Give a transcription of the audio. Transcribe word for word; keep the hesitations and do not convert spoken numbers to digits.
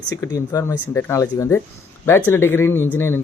Executive information technology வந்து bachelor degree in engineering.